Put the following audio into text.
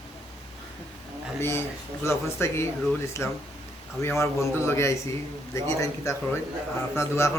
আমি গোলাপগঞ্জ থাকি রুহুল ইসলাম। আমি আমার বন্ধুর লগে আইছি, দেখি তাইন কিতা করইন। আর আপনারা দোয়া।